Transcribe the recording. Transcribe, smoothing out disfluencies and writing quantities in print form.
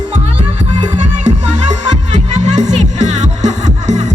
หมอลำไปใต้กับหมอลำไปไหนกำลังสีขาว